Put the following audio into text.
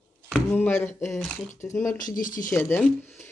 Numer, jaki to jest? Numer 37.